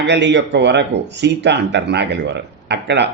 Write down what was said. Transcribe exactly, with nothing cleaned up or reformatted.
నాగలి యొక్క వరకు సీత అంటారు, నాగలి వరకు. అక్కడ.